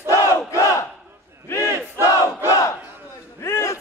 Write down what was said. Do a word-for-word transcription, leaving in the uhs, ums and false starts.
Відставка! Відставка!